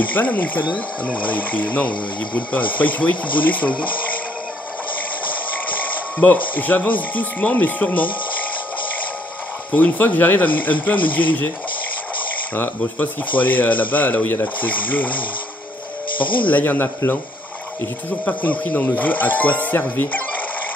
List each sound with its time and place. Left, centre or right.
0.1 s speech: left
6.1 s speech: left
9.7 s speech: left
12.5 s speech: left
13.4 s speech: left
16.4 s speech: left
18.2 s speech: left